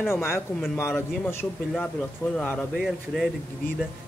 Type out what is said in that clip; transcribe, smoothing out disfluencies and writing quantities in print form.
أنا ومعاكم من معرض هيما شوب لعب الأطفال العربية الفراري الجديدة.